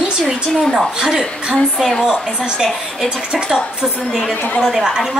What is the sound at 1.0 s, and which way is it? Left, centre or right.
A woman's voice, centre.